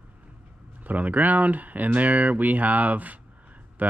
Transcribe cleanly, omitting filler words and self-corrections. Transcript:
Put on the ground, and there we have